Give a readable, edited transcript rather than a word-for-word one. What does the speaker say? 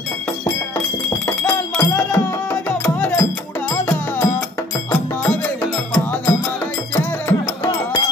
நான் மலராக மாறக்கூடாதா? அம்மாவே உன் பாதமலை சேரக்கூடாதா?